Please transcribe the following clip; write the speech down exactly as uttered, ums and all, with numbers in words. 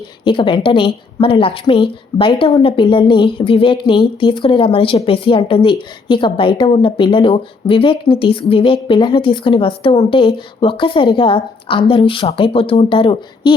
ఇక వెంటనే మన లక్ష్మి బయట ఉన్న పిల్లల్ని వివేక్ని తీసుకుని రమ్మని చెప్పేసి అంటుంది. ఇక బయట ఉన్న పిల్లలు వివేక్ని తీసు వివేక్ పిల్లల్ని తీసుకుని వస్తూ ఉంటే ఒక్కసారిగా అందరూ షాక్ అయిపోతూ ఉంటారు. ఈ.